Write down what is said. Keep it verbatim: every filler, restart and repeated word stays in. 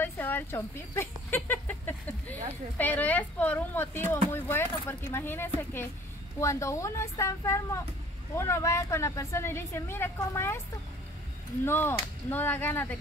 Hoy se va el chompipe. Pero es por un motivo muy bueno, porque imagínense que cuando uno está enfermo, uno va con la persona y le dice, mire, coma esto. No, no da ganas de